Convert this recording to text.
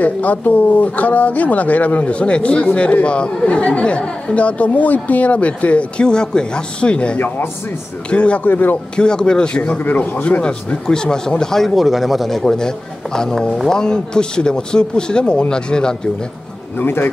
あと唐揚げもなんか選べるんですよね。つくねとかね。であともう一品選べて900円。安いね。安いっすよね。 900ベロ、900ベロですよね。 900ベロ初めてです。びっくりしました。ほんでハイボールがね、またねこれね、ワンプッシュでもツープッシュでも同じ値段っていうね。飲みたい。